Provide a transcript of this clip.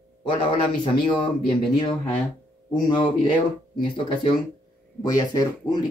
Hola, hola mis amigos, bienvenidos a un nuevo video. En esta ocasión voy a hacer un